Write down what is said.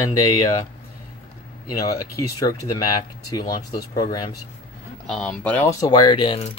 Send a keystroke to the Mac to launch those programs. But I also wired in